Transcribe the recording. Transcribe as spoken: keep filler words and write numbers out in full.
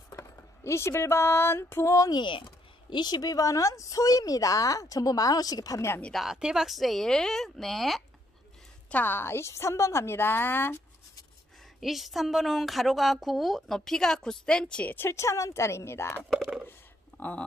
이십일 번 부엉이, 이십이 번은 소입니다. 전부 만 원씩 판매합니다. 대박 세일. 네. 자, 이십삼 번 갑니다. 이십삼 번은 가로가 구, 높이가 구 센티미터, 칠천 원짜리입니다. 어,